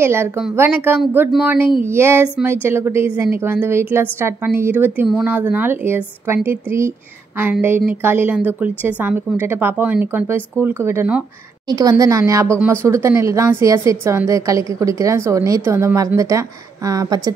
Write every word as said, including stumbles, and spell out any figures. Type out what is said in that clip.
எல்லாருக்கும் வணக்கம், good morning. S my செல்லக்குட்டீஸ், இன்றைக்கி வந்து weight loss start பண்ணி இருபத்தி மூணாவது நாள். S twenty three. And இன்னைக்கு காலையில் வந்து குளித்து சாமி கும்பிட்டுட்டு பாப்பாவும் இன்றைக்கி கொண்டு போய் ஸ்கூலுக்கு விடணும். இன்றைக்கி வந்து நான் ஞாபகமாக சுடு தண்ணியில் தான் சியா சீட்ஸை வந்து கலக்கி குடிக்கிறேன். ஸோ நேற்று வந்து மறந்துட்டேன். பச்சை.